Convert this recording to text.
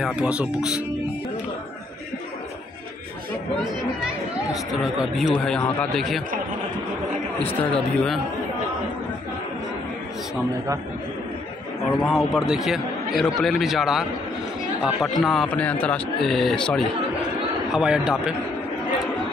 यहाँ पे अशोक बुक्स। इस तरह का व्यू है यहाँ का, देखिए इस तरह का व्यू है सामने का। और वहाँ ऊपर देखिए एरोप्लेन भी जा रहा है पटना अपने अंतर्राष्ट्रीय सॉरी हवाई अड्डा पे।